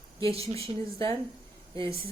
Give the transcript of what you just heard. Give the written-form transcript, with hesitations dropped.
Geçmişinizden size